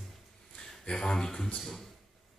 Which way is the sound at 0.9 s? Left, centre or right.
Left.